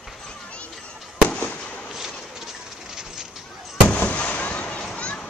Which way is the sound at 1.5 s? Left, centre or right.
Left.